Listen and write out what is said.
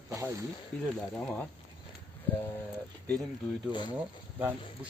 Daha iyi bilirler ama benim duyduğumu ben bu